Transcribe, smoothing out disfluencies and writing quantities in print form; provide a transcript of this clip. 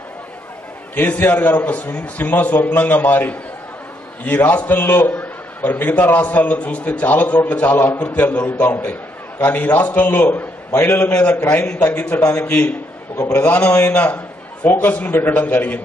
కేసీఆర్ గారు ఒక సింహ స్వప్నంగా మారి ఈ రాష్ట్రంలో, మరి మిగతా రాష్ట్రాల్లో చూస్తే చాలా చోట్ల చాలా అకృత్యాలు జరుగుతూ ఉంటాయి. కానీ ఈ రాష్ట్రంలో మహిళల మీద క్రైమ్ తగ్గించడానికి ఒక ప్రధానమైన ఫోకస్ను పెట్టడం జరిగింది.